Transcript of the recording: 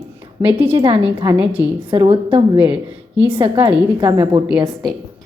मेथीचे दाणे खाण्याची सर्वोत्तम वेळ ही सकाळी रिकाम्या पोटी असते.